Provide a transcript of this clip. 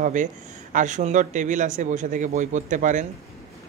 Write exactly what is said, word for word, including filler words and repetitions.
হবে। আর সুন্দর টেবিল আছে, বসে থেকে বই পড়তে পারেন।